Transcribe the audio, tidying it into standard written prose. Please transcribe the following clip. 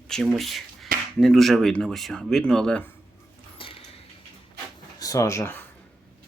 Чимось не дуже видно. Ось. Видно, але сажа.